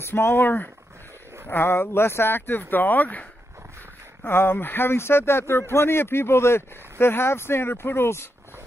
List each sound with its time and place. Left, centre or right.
0.0 s speech: left
4.3 s speech: left